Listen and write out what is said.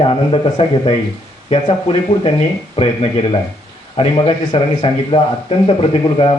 आनंद कसा घेता येईल याचा पुरेपूर त्यांनी प्रयत्न केलेला आहे. आणि मगाशी सरांनी सांगितलं, अत्यंत प्रतिकूल काळामध्ये.